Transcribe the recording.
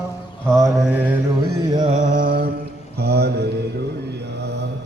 Hallelujah, hallelujah.